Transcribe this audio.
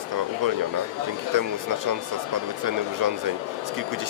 Została uwolniona. Dzięki temu znacząco spadły ceny urządzeń z kilkudziesięciu.